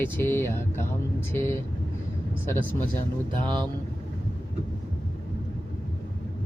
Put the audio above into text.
છે, આ ગામ છે, સરસ મજાનું ધામ.